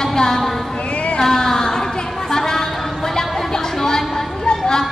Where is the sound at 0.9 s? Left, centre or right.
Left.